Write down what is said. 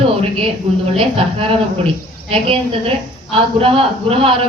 ಅವರಿಗೆ ಒಂದು ಒಳ್ಳೆಯ ಸಹಕಾರನ ಕೊಡಿ. ಯಾಕೆ ಅಂತಂದ್ರೆ ಆ ಗೃಹ ಆರೋಗ್ಯ.